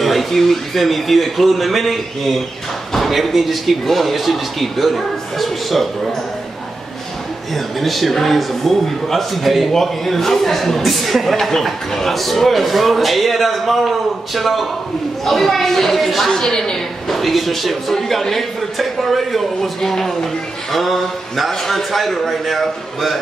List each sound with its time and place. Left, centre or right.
0.0 s speech: centre
7.5 s speech: centre
9.7 s speech: centre
11.3 s speech: centre
16.5 s a woman's voice: centre
17.1 s speech: centre
20.7 s speech: centre